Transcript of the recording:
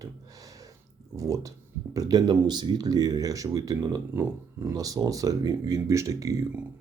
Вот. При денному світлі, якщо вийти ну, на сонце, він більш такий.